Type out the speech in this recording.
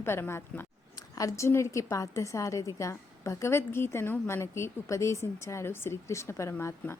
పరమాత్మ. అర్జునుడికి పార్థసారథిగా భగవద్గీతను మనకి ఉపదేశించాడు శ్రీకృష్ణ పరమాత్మ.